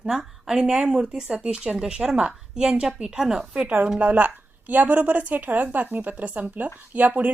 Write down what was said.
आणि न्यायमूर्ती सतीश चंद्र शर्मा यांच्या पीठानं फेटाळून लावला. याबरोबरच हे ठळक बातमीपत्र संपलं. यापुढील.